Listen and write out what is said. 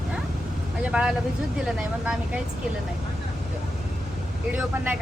माझ्या बाळाला भिजूच दिलं नाही म्हणून आम्ही काहीच केलं नाही. व्हिडिओ पण नाही.